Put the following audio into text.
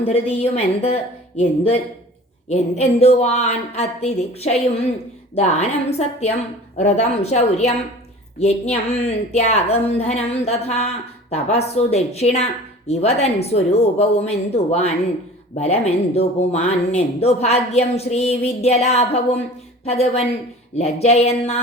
ധൃതിയുമെന്ത് എന്തെന്തുവാൻ അതിദീക്ഷയും ദാനം സത്യം വ്രതം ശൗര്യം യജ്ഞം ത്യാഗം ധനം തഥാ തപസ്സു ദക്ഷിണ ഇവ തൻ സ്വരൂപവുമെന്തുവാൻ ബലമെന്തു പുമാൻ എന്തു ഭാഗ്യം ശ്രീവിദ്യലാഭവും ഭഗവൻ ലജ്ജയെന്ന.